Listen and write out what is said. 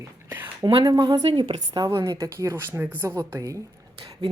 У мене в магазині представлений такий рушник золотий. Він